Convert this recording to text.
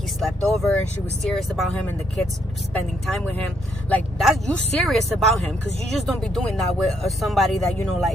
He slept over and she was serious about him and the kids spending time with him. Like, that, you serious about him, because you just don't be doing that with somebody that, you know, like.